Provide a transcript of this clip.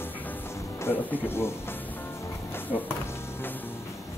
But I think it will. Oh.